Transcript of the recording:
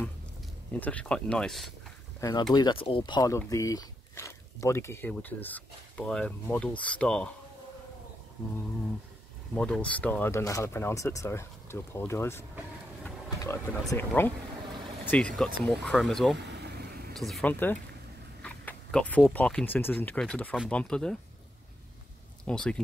It's actually quite nice, and I believe that's all part of the body kit here, which is by Modelstar. Model Star, I don't know how to pronounce it, so I do apologize if I'm pronouncing it wrong. See, you've got some more chrome as well to the front there. Got 4 parking sensors integrated to the front bumper there. Also, you can